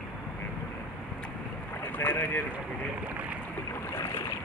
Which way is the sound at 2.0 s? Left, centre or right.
Left.